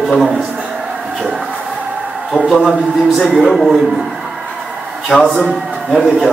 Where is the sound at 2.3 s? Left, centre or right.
Centre.